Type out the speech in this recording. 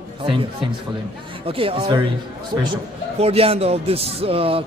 Thanks for them. Okay, It's very special. For the end of this